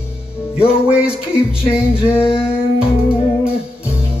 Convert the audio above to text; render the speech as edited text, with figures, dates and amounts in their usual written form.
Your ways keep changing.